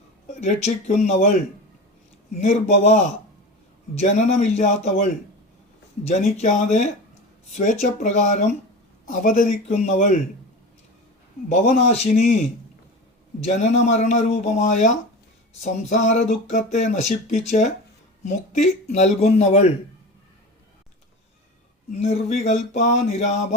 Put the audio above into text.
രക്ഷിക്കുന്നവൾ. നിർഭവ ജനനമില്ലാത്തവൾ, ജനിക്കാതെ സ്വേച്ഛപ്രകാരം അവതരിക്കുന്നവൾ. ഭവനാശിനി ജനനമരണരൂപമായ സംസാരദുഃഖത്തെ നശിപ്പിച്ച് മുക്തി നൽകുന്നവൾ. നിർവികൽപ നിരാഭ.